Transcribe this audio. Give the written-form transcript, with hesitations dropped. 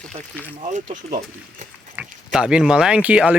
Такі, але то що добре. Так, він маленький, але.